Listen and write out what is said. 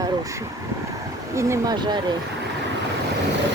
Хороший. І нема жари.